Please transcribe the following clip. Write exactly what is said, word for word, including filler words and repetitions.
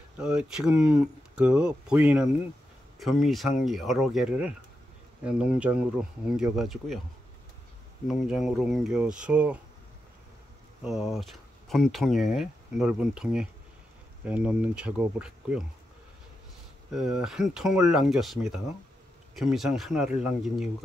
어, 지금 그 보이는 교미상 여러 개를 농장으로 옮겨 가지고요. 농장으로 옮겨서 어, 본통에, 넓은 통에 넣는 작업을 했고요. 어, 한 통을 남겼습니다. 교미상 하나를 남긴 이유가